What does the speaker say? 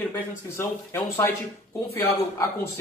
Na descrição, é um site confiável, aconselho.